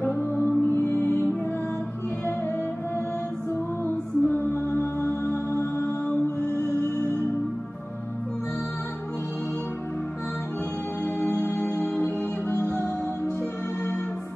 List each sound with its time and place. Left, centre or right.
0.0 s music: left
3.8 s music: left
11.1 s music: left